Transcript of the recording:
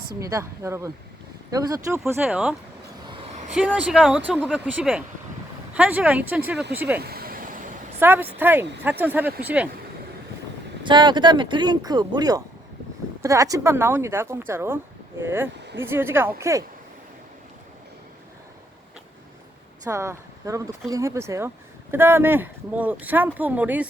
습니다. 여러분, 여기서 쭉 보세요. 쉬는 시간 5,990엔, 1시간 2,790엔, 서비스 타임 4,490엔. 자, 그 다음에 드링크 무료. 그 다음 아침밥 나옵니다. 공짜로. 예, 24時間 오케이. 자, 여러분도 구경해 보세요. 그 다음에 뭐 샴푸, 뭐 린스.